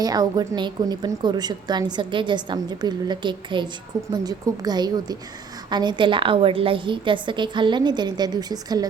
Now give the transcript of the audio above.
काही अवघड नाही, कोणी पण करू शकतो. आणि सगळ्यात जास्त आमच्या पिल्लूला केक खायची खूप म्हणजे खूप घाई होती आणि त्याला आवडलाही. जास्त काही खाल्ला नाही त्याने, त्या दिवशीच खाल्ला.